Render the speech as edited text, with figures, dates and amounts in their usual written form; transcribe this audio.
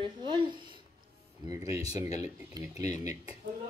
Immigration gali, clinic.